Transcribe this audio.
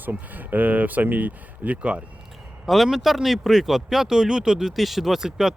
В самій лікарні. Елементарний приклад: 5 лютого 2025